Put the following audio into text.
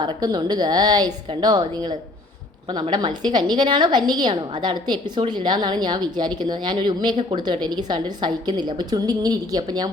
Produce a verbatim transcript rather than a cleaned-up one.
പറക്കുന്നുണ്ട് guys, കണ്ടോ നിങ്ങൾ? അപ്പോൾ നമ്മുടെ മത്സ്യ കന്യകനാണോ കന്യകയാണോ അത് അടുത്ത എപ്പിസോഡിൽ ഇടാമെന്നാണ് ഞാൻ വിചാരിക്കുന്നത്. ഞാനൊരു ഉമ്മയൊക്കെ കൊടുത്തു കേട്ടോ, എനിക്ക് സണ്ടിൽ സഹിക്കുന്നില്ല. അപ്പോൾ ചുണ്ടിങ്ങനെ ഇരിക്കുക. അപ്പോൾ ഞാൻ.